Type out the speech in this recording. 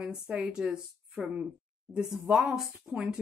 In stages from this vast point